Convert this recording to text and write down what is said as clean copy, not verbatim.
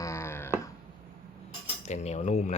เป็นเหนียวนุ่มนะ